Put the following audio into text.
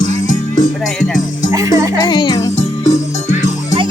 ไม่ได้เฮ็ดหยัง ไปให้หยัง